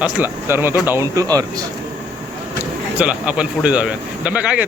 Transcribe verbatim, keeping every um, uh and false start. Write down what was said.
असला तर मग तो down to earth. चला, आपण पुढे जाऊयात. डब्या काय घेत?